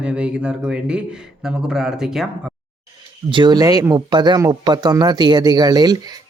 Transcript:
അനുഭവിക്കുന്നവർക്ക് വേണ്ടി നമുക്ക് പ്രാർത്ഥിക്കാം. ജൂലൈ 30, 31 തീയതികളിൽ.